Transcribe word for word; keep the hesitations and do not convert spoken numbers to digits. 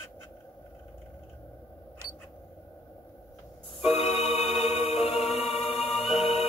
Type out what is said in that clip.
(no speech)